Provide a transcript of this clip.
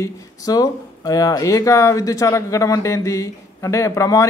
So ఏక విద్యుత్ చాలక ఘటం అంటే ఏంది అంటే ప్రమాణ.